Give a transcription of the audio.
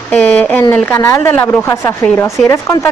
En el canal de la Bruja Zafiro. Si eres contactado